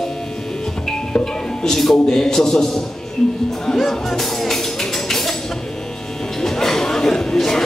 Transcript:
This is called The Exorcist.